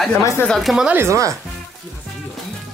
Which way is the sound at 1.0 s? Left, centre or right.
Right.